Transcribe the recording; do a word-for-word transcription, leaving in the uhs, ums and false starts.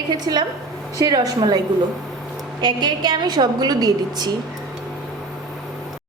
রেখেছিলাম সেই রসমালাইগুলো একে একে আমি সবগুলো দিয়ে দিচ্ছি।